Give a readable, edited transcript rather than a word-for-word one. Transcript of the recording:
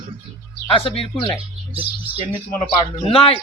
असं बिलकुल नाही. म्हणजे त्यांनी तुम्हाला पाडलं नव्हतं. नाही.